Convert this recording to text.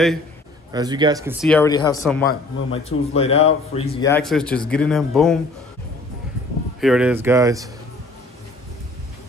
As you guys can see, I already have some of my tools laid out for easy access. Just getting them, boom. Here it is, guys.